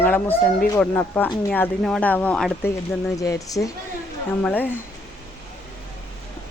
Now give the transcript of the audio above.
ഞങ്ങളെ മുസമ്പി കൊടുന്നപ്പോൾ ഇനി അതിനോടാവാം അടുത്ത യുദ്ധമെന്ന് വിചാരിച്ച് നമ്മൾ.